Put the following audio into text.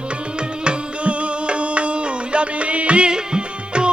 আমি।